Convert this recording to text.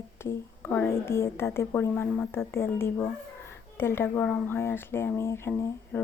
একটি কড়াই দিয়ে তাতে পরিমাণ মতো তেল দিব। তেলটা গরম হয়ে আসলে আমি এখানে।